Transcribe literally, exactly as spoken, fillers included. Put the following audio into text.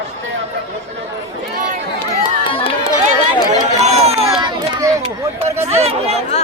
আসলে আমরা ঘোষণা করব।